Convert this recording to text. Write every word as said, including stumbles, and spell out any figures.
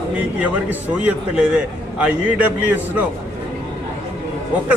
మీకు ఎవరికి సోయెత్తలేదే. ఆ ఈడబ్ల్యూఎస్లో ఒక.